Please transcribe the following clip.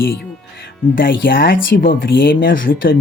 Даяти во время.